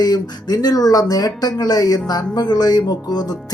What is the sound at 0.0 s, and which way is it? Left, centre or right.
Speech, left.